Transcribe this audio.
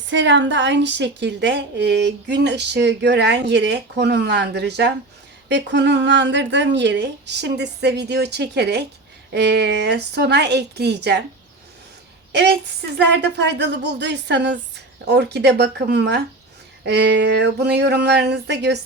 Seramda aynı şekilde gün ışığı gören yere konumlandıracağım. Ve konumlandırdığım yeri şimdi size video çekerek sona ekleyeceğim. Evet, sizler de faydalı bulduysanız orkide bakımımı bunu yorumlarınızda gösterin.